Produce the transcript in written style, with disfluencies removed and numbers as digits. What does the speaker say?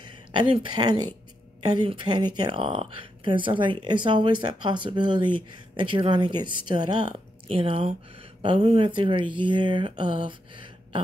I didn't panic. I didn't panic at all because I was like, it's always that possibility that you're going to get stood up, you know. But we went through a year of